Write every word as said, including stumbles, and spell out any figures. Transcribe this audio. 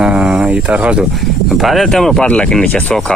હા, એ તાર હતું ભારે તમે પાટલા કરી નાખ્યા ચોખા.